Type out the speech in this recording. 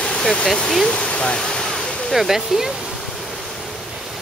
Throw Bessian? Bye. Throw Bessian?